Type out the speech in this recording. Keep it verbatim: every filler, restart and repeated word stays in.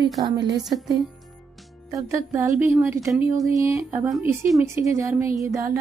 भी काम में ले सकते हैं। तब तक दाल भी हमारी ठंडी हो गई है। अब हम इसी मिक्सी के जार में ये दाल।